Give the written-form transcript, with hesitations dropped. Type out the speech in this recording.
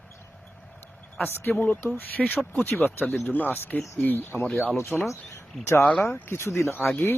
আজকে মূলত সেই সব কচি বাচ্চাদের জন্য আজকের এই আমার এই আলোচনা, যারা কিছুদিন আগে।